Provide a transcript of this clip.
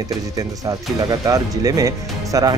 मित्र जितेंद्र सारथी लगातार जिले में सराहनीय।